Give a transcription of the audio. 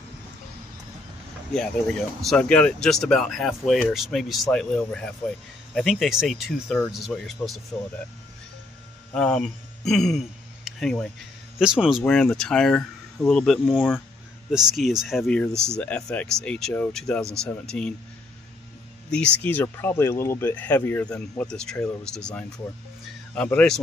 Yeah, there we go. So I've got it just about halfway, or maybe slightly over halfway. I think they say 2/3 is what you're supposed to fill it at. Anyway, this one was wearing the tire a little bit more. This ski is heavier. This is a FXHO 2017. These skis are probably a little bit heavier than what this trailer was designed for. But I just